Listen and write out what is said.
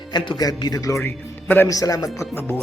And to God be the glory. Maraming salamat po at mabuhay.